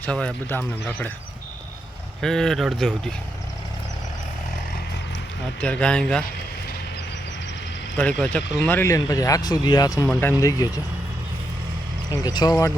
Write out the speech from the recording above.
છવાયા બધા આમને આમ રખડે ઠેઠ અડધે સુધી. અત્યારે ગાય ગા ઘડીક વાર ચક્કર મારી લે ને પછી હાક સુધી હાથમાં ટાઈમ થઈ ગયો છે, કેમ કે 6 વાગે.